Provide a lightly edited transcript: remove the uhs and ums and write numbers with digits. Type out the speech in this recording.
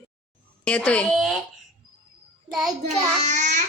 येतोय.